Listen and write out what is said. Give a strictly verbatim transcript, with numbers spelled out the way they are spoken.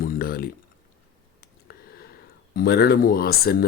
ఉండాలి. మరణము ఆసన్న.